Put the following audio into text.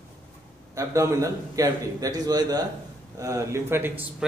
Abdominal cavity. That is why the lymphatic spread.